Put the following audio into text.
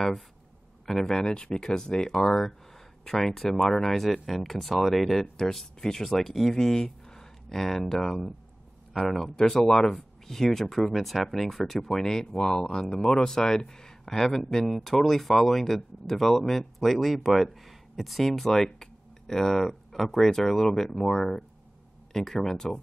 Have an advantage because they are trying to modernize it and consolidate it. There's features like Evie and I don't know, there's a lot of huge improvements happening for 2.8, while on the Moto side, I haven't been totally following the development lately, but it seems like upgrades are a little bit more incremental.